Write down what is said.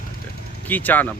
কি চান আপনি?